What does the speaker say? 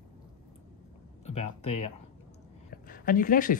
About there. And you can actually